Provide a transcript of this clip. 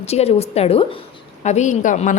మంచిగా చూస్తాడు. అవి ఇంకా మన.